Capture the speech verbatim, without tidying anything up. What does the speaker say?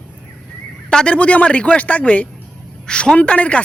তাদের প্রতি আমার রিকোয়েস্ট থাকবে, সন্তানের কাছ।